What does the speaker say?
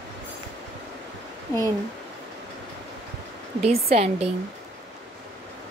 In descending.